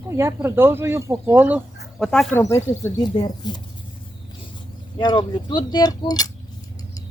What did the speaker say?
Я продовжую по колу отак робити собі дирки. Я роблю тут дирку.